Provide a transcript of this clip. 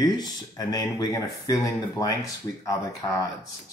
And then we're going to fill in the blanks with other cards.